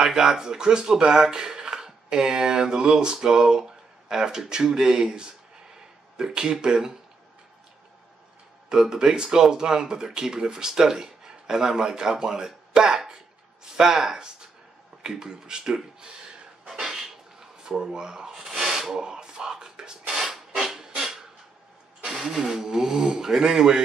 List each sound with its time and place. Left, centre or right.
0.0 s speech: centre
8.6 s speech: centre
16.7 s rub: centre
22.3 s speech: centre